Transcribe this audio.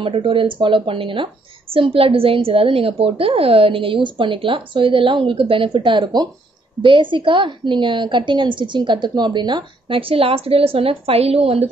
நம்ம tutorials follow பண்ணிங்கன்னா சிம்பிளாக டிசைன்ஸ் ஏதாவது நீங்கள் போட்டு நீங்கள் யூஸ் பண்ணிக்கலாம். ஸோ இதெல்லாம் உங்களுக்கு பெனிஃபிட்டாக இருக்கும். பேசிக்காக நீங்கள் cutting and stitching கற்றுக்கணும் அப்படின்னா, நான் ஆக்சுவலி லாஸ்ட் வீடியோவில் சொன்ன ஃபைலும் வந்து.